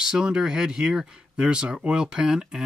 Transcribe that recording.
Cylinder head here, there's our oil pan,